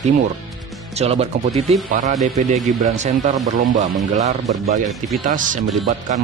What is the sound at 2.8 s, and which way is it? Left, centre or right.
Speech, right.